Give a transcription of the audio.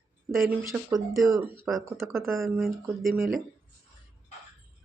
ಒಂದು 5 ನಿಮಿಷ ಕುದ್ದು ಕೊತ ಕೊತ ಕುದ್ದ ಮೇಲೆ.